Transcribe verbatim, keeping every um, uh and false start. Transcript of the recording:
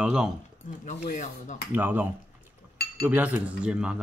劳动，嗯，老虎也咬得动。劳动，又比较省时间嘛。